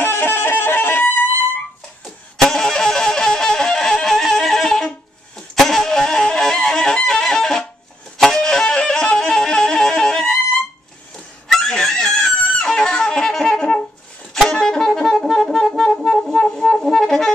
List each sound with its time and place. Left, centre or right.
0.0 s music: left
2.3 s music: centre
11.4 s fowl: centre
13.3 s wind instrument: centre
14.3 s saxophone: centre
15.8 s music: centre